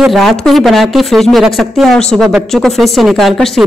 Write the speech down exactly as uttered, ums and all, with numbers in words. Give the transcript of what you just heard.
रात को ही बना के फ्रिज में रख सकते हैं और सुबह बच्चों को फ्रिज से निकाल कर।